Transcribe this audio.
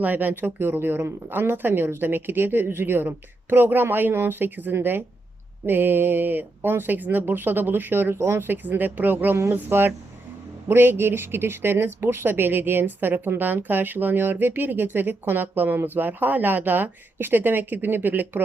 Vallahi ben çok yoruluyorum. Anlatamıyoruz demek ki diye de üzülüyorum. Program ayın 18'inde. 18'inde Bursa'da buluşuyoruz. 18'inde programımız var. Buraya geliş gidişleriniz Bursa Belediye'miz tarafından karşılanıyor ve bir gecelik konaklamamız var. Hala da işte demek ki günübirlik.